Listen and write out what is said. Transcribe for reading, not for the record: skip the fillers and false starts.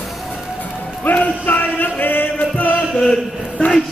We'll say that we're a burden. They